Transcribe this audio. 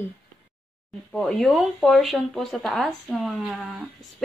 Po, yung portion po sa taas ng mga